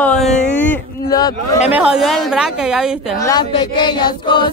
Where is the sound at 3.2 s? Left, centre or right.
Centre.